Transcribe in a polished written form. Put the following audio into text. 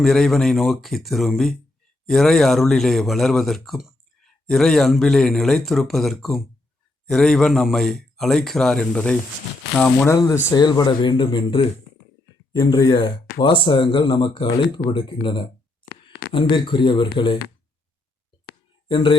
இறைவனை நோக்கி திரும்பி இறை அருளிலே வளர்வதற்கும் இறை அன்பிலே நிலைத்திருப்பதற்கும் இறைவன் நம்மை அழைக்கிறார் என்பதை நாம் உணர்ந்து செயல்பட வேண்டும் என்று இன்றைய வாசகங்கள் நமக்கு அழைப்பு விடுக்கின்றன. அன்பிற்குரியவர்களே, இன்றைய